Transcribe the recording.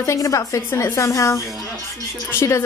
Thinking about fixing it somehow. Yeah. She doesn't.